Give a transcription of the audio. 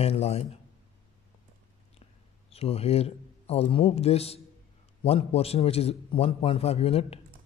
Main line. So here I'll move this one portion, which is 1.5 unit.